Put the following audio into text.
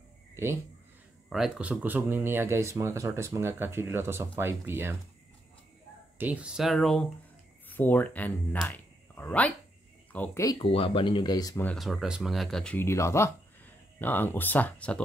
Okay? Alright, kusog-kusog ni niya guys, mga kasortes, mga ka-3D Lotto sa 5 PM. Okay, 0, 4, and 9. Alright? Okay, kuha ba ninyo guys, mga kasortes, mga ka-3D Lotto? No, ang usa sa to.